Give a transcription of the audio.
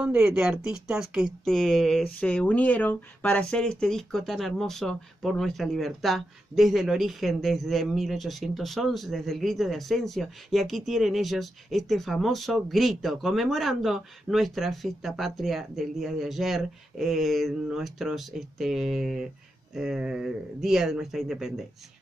De artistas que se unieron para hacer este disco tan hermoso por nuestra libertad, desde el origen, desde 1811, desde el grito de Asensio, y aquí tienen ellos este famoso grito, conmemorando nuestra fiesta patria del día de ayer, nuestros día de nuestra independencia.